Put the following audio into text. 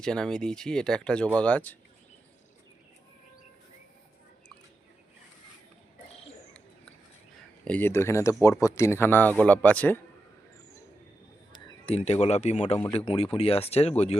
নিচে নামিয়ে দিয়েছি। এটা একটা জবা গাছ। এই যে এখানে তো পরপর তিনখানা গোলাপ আছে, তিনটে গোলাপই মোটামুটি কুঁড়ি ফুঁড়ি আসছে, গজিও।